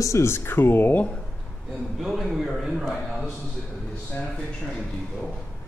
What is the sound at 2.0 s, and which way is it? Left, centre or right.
Speech, centre.